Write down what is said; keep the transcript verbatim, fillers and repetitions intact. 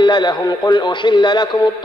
لهم. قل أحل لكم.